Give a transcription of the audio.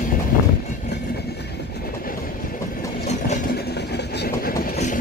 (no speech)